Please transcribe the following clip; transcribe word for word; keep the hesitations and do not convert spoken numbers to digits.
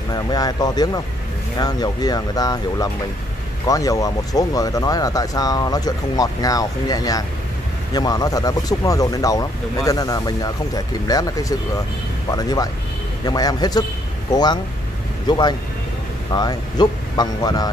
Mấy ai to tiếng đâu. Nhiều khi là người ta hiểu lầm mình. Có nhiều một số người người ta nói là tại sao nói chuyện không ngọt ngào, không nhẹ nhàng. Nhưng mà nói thật là bức xúc nó dồn lên đầu lắm. Thế cho nên là mình không thể kìm nén là cái sự gọi là như vậy. Nhưng mà em hết sức cố gắng giúp anh. Đấy, giúp bằng gọi là.